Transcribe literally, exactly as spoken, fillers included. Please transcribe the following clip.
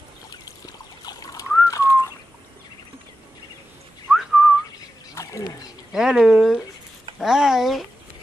Hello. Hi.